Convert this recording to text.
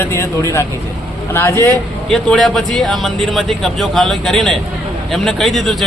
હતી એ તોડી નાખી છે. અને આજે એ તોડ્યા પછી આ મંદિરમાંથી કબજો ખાલી કરીને એમને કહી દીધું છે.